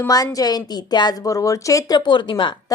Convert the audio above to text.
हनुमान जयंती, त्याचबरोबर चैत्र पौर्णिमा.